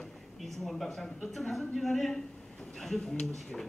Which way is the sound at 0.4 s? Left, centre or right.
Centre.